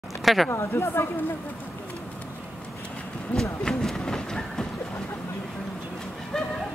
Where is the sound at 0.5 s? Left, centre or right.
Left.